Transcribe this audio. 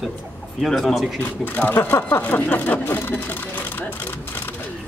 24 Schichten klar.